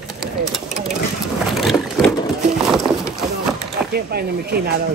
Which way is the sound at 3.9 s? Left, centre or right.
Right.